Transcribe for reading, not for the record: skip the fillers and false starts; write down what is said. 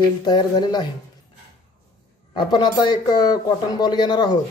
तेल तयार झालेलं आहे. आपण आता एक कॉटन बॉल घेणार आहोत.